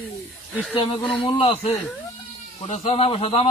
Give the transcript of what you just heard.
স্ট্যাম্পে কোনো মূল্য আছে? ওটা চানা বসা দাম।